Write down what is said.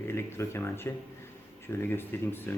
Elektro kemençe. Şöyle göstereyim size.